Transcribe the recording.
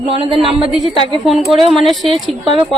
ননদের নাম্বার দিয়েছি, তাকে ফোন করেও মানে সে ঠিকভাবে।